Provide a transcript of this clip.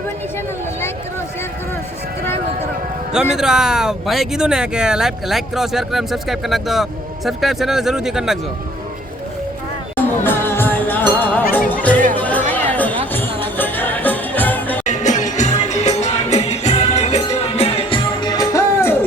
ચેનલને લાઈક કરો, શેર કરો, સબસ્ક્રાઇબ કરો. જો મિત્રો, આ ભાઈએ કીધું ને કે લાઈક કરો, શેર કરો, સબસ્ક્રાઇબ કરી નાખજો. સબસ્ક્રાઇબ ચેનલ જરૂરથી કરી નાખજો.